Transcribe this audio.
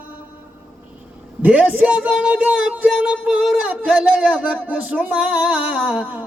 ದೇಶದೊಳಗ ಅಫ್ಜಲಪುರ ಕಲೆಯದ ಕುಸುಮ.